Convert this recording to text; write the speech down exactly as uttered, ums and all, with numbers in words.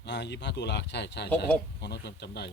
อ่ายี่ห้าตุลาใช่ใช่ หกหก ของน้องจำได้